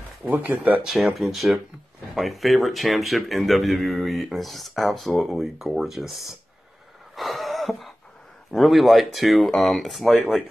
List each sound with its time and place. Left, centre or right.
0.3 s speech: right
0.8 s speech: centre
7.2 s a sound: centre
8.5 s speech: centre